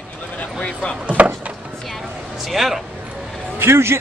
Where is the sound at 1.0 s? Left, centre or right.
Right.